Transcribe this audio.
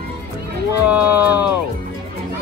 Whoa.